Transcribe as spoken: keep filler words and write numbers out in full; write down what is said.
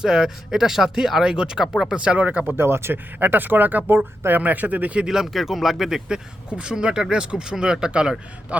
এটার সাথেই আড়াই গজ কাপড় আপনার সালোয়ারের কাপড় দেওয়া আছে, অ্যাটাচ করা কাপড়, তাই আমরা একসাথে দেখিয়ে দিলাম কীরকম লাগবে দেখতে। খুব সুন্দর একটা ড্রেস, খুব সুন্দর একটা কালার।